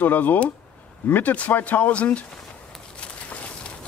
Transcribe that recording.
Oder so. Mitte 2000.